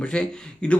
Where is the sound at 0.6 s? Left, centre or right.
Centre.